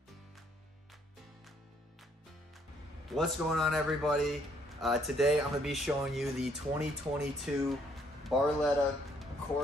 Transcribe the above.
What's going on, everybody? Today I'm gonna be showing you the 2022 Barletta.